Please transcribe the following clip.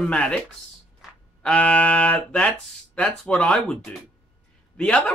Maddox. That's what I would do. The other